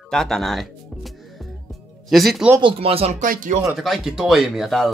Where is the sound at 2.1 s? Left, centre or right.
Centre.